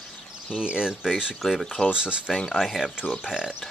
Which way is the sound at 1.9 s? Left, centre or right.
Centre.